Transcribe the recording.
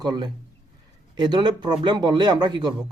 করলে, এই ধরনের প্রবলেম বললে আমরা কি করব?